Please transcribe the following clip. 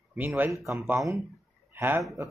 Meanwhile, compound have a